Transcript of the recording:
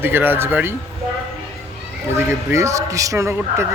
এদিকে রাজবাড়ি, এদিকে ব্রিজ। কৃষ্ণনগরটাকে।